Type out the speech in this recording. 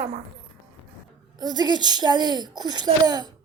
Zaman. Hızlı geçiş geldi. Kuşları.